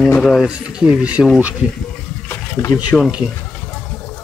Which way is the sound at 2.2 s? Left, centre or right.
Left.